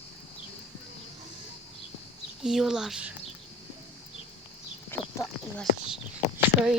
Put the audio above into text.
Yiyorlar. Çok tatlılar. Şöyle.